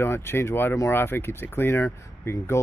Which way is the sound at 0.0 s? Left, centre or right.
Left.